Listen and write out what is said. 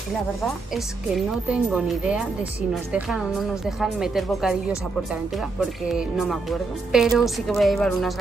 La verdad es que no tengo ni idea de si nos dejan o no nos dejan meter bocadillos a PortAventura, porque no me acuerdo. Pero sí que voy a llevar unas